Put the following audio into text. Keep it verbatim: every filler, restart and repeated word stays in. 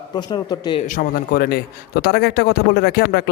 প্রশ্নের উত্তরটি সমাধান করে নিই। তো তার আগে একটা কথা বলে রাখি, আমরা।